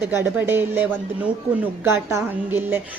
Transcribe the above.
ಗಡಬಡೆ ಇಲ್ಲೇ, ಒಂದು ನೂಕು ನುಗ್ಗಾಟ ಹಂಗಿಲ್ಲೇ.